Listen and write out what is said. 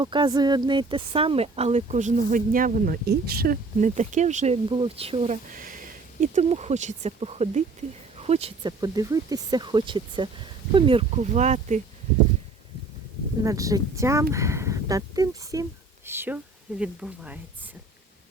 Показує одне й те саме, але кожного дня воно інше, не таке вже, як було вчора. І тому хочеться походити, хочеться подивитися, хочеться поміркувати над життям, над тим всім, що відбувається.